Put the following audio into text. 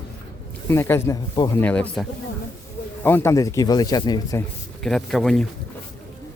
Вона якась погнили все. А вон там де такий величезний цей ряд кавунів.